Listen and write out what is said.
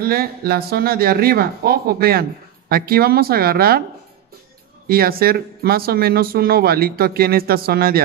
La zona de arriba, ojo, vean, aquí vamos a agarrar y hacer más o menos un ovalito aquí en esta zona de